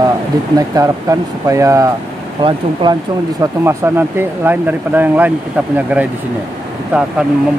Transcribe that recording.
Kita harapkan supaya pelancong-pelancong di suatu masa nanti lain daripada yang lain kita punya gerai di sini. Kita akan.